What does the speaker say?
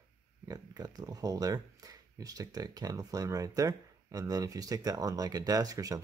You got the little hole there. You stick the candle flame right there, and then if you stick that on like a desk or something,